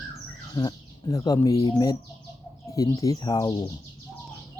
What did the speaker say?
ฮะแล้วก็มีเม็ด หินสีเทา